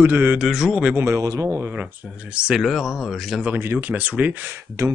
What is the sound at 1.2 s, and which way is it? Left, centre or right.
Speech, right.